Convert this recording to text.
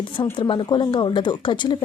సంవత్సరం అనుకూలంగా ఉండదు. ఖర్చులు.